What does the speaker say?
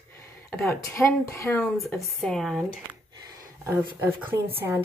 About 10 pounds of sand, of clean sand.